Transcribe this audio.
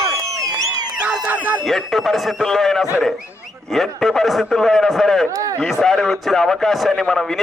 ఎట్టి పరిస్థితుల్లో అయినా సరే, ఎట్టి పరిస్థితుల్లో అయినా సరే ఈసారి వచ్చిన అవకాశాన్ని మనం.